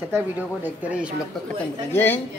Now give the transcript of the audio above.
तक वीडियो को देखते रहिए, इस ब्लॉग को खत्म करते हैं। जय हिंद।